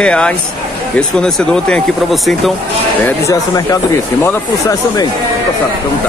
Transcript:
Reais. Esse fornecedor tem aqui para você, então, pede já essa mercadoria. Tem moda plus size também. Vou passar, perguntar.